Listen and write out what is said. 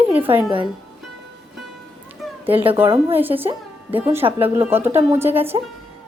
Refined oil. তেলটা গরম হয়ে এসেছে। দেখুন শাপলাগুলো কতটা মজে গেছে।